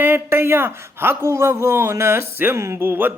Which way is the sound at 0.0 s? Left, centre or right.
Right.